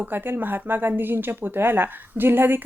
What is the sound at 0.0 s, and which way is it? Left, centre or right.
Speech, right.